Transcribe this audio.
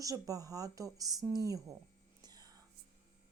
Дуже багато снігу.